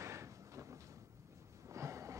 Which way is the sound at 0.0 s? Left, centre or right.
Right.